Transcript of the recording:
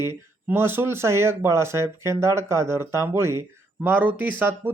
महसूल सहाय्यक बाळासाहेब खेंदाड, कादर तांबोळी, मारुती सातपुते.